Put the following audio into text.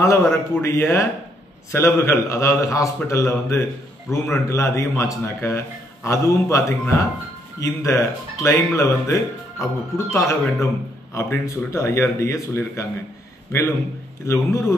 வரக்கூடிய செலவுகள், அதாவது ஹாஸ்பிட்டலில் வந்து ரூம் ரெண்ட்லாம் அதிகமாச்சுனாக்க அதுவும் பார்த்திங்கன்னா இந்த கிளைமில் வந்து அவங்க கொடுத்தாக வேண்டும் அப்படின்னு சொல்லிட்டு IRDA சொல்லியிருக்காங்க. மேலும் இதில் இன்னொரு